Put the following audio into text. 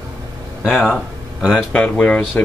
Now, and that's part of where I see.